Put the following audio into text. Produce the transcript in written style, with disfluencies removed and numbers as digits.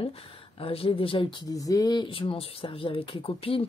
Je l'ai déjà utilisé, je m'en suis servi avec les copines.